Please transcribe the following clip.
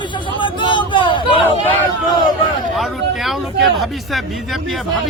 আৰু তেওঁলোকে ভাবিছে, বিজেপিয়ে ভাবিছে।